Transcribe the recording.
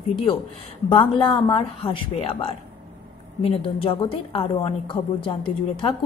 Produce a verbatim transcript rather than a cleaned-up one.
Video Bangla আমার হাসবে আবার। বিনোদন জগতের আরও অনেক খবর জানতে জুড়ে থাকুন।